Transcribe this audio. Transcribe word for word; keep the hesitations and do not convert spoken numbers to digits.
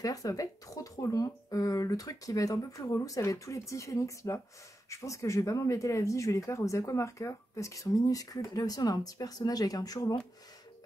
Faire, ça va pas être trop trop long. Euh, le truc qui va être un peu plus relou, ça va être tous les petits phénix là. Je pense que je vais pas m'embêter la vie, je vais les faire aux aquamarqueurs parce qu'ils sont minuscules. Là aussi on a un petit personnage avec un turban.